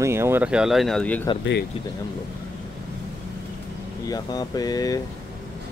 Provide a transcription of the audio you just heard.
नहीं है, वो मेरा ख्याल है नाज़िया घर भेज ही दें हम लोग। यहाँ पे।